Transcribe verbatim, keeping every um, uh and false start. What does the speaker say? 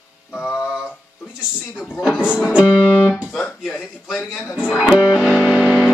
Uh, let me just see the roller switch. Sorry? Yeah, you play it again. I just.